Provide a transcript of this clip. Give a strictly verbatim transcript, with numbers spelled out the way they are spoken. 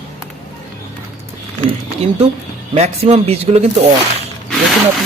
কিন্তু ম্যাক্সিমাম বীজগুলো কিন্তু অস। দেখুন আপনি।